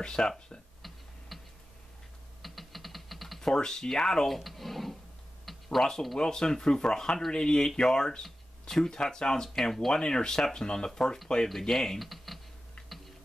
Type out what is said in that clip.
Interception. For Seattle, Russell Wilson threw for 188 yards, 2 touchdowns, and 1 interception on the first play of the game.